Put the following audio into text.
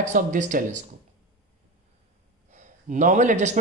Of this telescope. Normal adjustment.